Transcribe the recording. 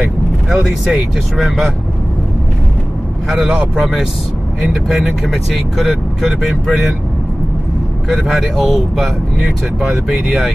LDC, just remember, had a lot of promise. Independent committee could have been brilliant, could have had it all, but neutered by the BDA.